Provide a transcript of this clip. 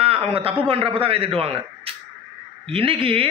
அவங்க தப்பு பண்ணுறப்ப தான் கைதட்டுவாங்க. இன்னைக்கு.